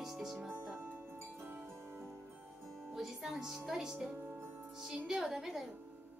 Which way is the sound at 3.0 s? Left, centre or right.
Centre.